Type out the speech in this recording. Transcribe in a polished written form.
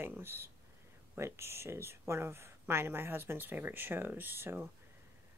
Things, which is one of mine and my husband's favorite shows. So.